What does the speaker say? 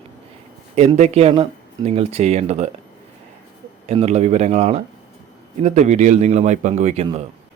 എന്തൊക്കെയാണ് നിങ്ങൾ ചെയ്യേണ്ടത് എന്നുള്ള വിവരങ്ങളാണ് ഇന്നത്തെ വീഡിയോയിൽ നിങ്ങളുമായി പങ്കുവയ്ക്കുന്നത്.